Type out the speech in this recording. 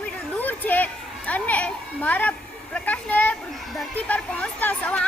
દૂર છે અને મારા પ્રકાશને ધરતી પર પહોંચતા 8.25.